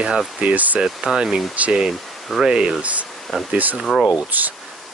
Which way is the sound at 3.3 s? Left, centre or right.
Centre.